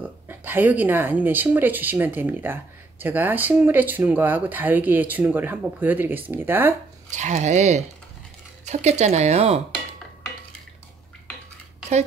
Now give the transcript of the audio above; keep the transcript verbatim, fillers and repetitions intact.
다육이나 아니면 식물에 주시면 됩니다. 제가 식물에 주는 거하고 다육이에 주는 거를 한번 보여드리겠습니다. 잘 섞였잖아요.